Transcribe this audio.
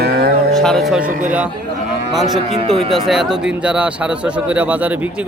650 করে মাংস কিনতে হইতেছে। এতদিন যারা 650 করে বাজারে বিক্রি।